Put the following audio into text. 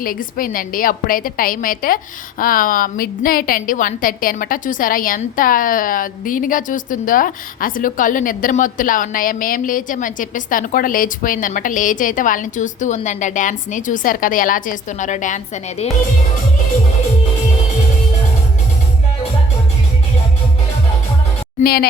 లెగిసిపోయిందండి. అప్పుడైతే టైం అయితే mid night అండి, 1:30 అనమాట. చూసారా ఎంత దీనిగా చూస్తుందో, అసలు కళ్ళు నిద్రమత్తులా ఉన్నాయా. మేము లేచామని చెప్పేసి తను కూడా లేచిపోయింది అనమాట. లేచి అయితే వాళ్ళని చూస్తూ ఉందండి ఆ డ్యాన్స్ని. చూసారు కదా ఎలా చేస్తున్నారో డ్యాన్స్ అనేది. నేను.